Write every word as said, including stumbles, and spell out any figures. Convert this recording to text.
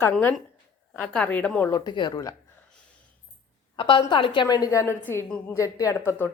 കങ്ങൻ ആ കറിയുടെ മുകളിലോട്ട് കയറൂല. അപ്പോൾ അത് തളിക്കാൻ വേണ്ടി ഞാനൊരു ചീഞ്ചട്ടി അടുപ്പത്തോട്ട്.